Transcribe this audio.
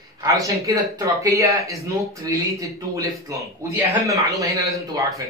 علشان كده ال trachea is not related to left lung، ودي اهم معلومة هنا لازم تبقوا عارفينها.